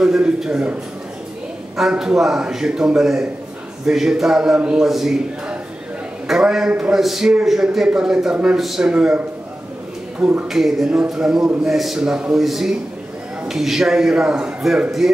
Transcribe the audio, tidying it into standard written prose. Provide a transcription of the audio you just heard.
De lutteur. En toi je tomberai, végétal ambroisie, grain précieux jeté par l'éternel semeur, pour que de notre amour naisse la poésie qui jaillira vers Dieu.